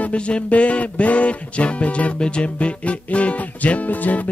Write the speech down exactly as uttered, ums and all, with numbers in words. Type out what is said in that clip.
Djembe, B, djembe, djembe, djembe, e, e, djembe, djembe.